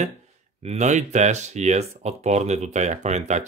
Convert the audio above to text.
No i też jest odporny tutaj, jak pamiętacie.